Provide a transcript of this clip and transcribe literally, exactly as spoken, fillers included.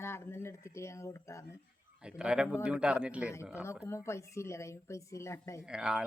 അവിടെ തന്നെ എടുത്തിട്ട് ഞാൻ കൊടുക്കാന്ന്. ഇത്ര വരെ ബുദ്ധിമുട്ട് അറിഞ്ഞിട്ടില്ലായിരുന്നു. ഇപ്പൊ നോക്കുമ്പോ പൈസ ഇല്ല, കയ്യിൽ പൈസ ഇല്ലാണ്ടായി. ആള്.